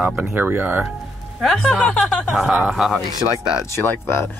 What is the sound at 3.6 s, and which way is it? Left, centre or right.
Speech, left.